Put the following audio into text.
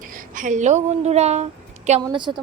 Hello বন্ধুরা, কেমন আছো?